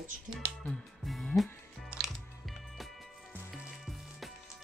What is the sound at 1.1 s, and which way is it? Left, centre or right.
Speech, centre.